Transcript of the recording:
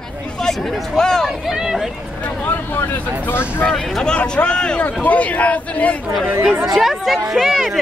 He's like 12. Ready? That waterboard isn't torture. How about a trial? He's just a kid.